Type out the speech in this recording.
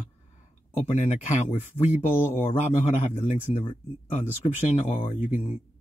open an account with Webull or Robinhood. I have the links in the description, or you can